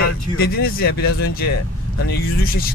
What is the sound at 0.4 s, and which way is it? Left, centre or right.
Speech, left.